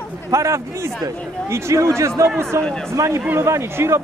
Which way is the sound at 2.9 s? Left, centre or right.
Right.